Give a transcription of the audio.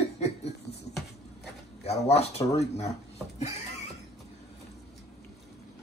Gotta watch Tariq now.